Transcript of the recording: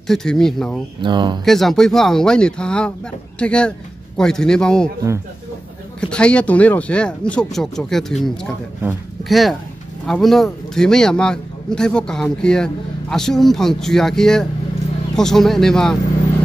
Thoi thoi mi hna ou. Khe Jampui pho ang wainoi thanng ha, bethe khe kuai thoinai bang ou. Khe thai ye tongnai rao se bsouh chok chok khe thoi mi ska de. Khe abo no thoimai ya ma, bthai pho kaham khe ye, asuh mphang chuya khe ye, phosol mai naima.